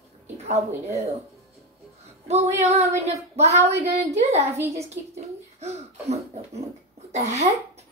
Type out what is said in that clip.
You probably do. But we don't have enough. But how are we gonna do that if he just keeps doing that? Oh my God, oh my God. What the heck?